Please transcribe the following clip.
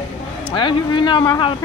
As you know, my jalapeno.